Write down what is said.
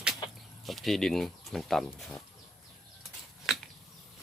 ครับที่ดินมันต่ำครับ